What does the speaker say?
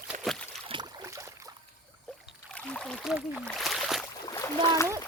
ഇതാണ്.